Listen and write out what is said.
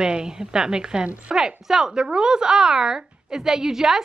If that makes sense. Okay, so the rules are is that you just